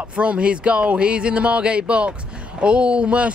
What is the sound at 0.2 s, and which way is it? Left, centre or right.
Speech, right.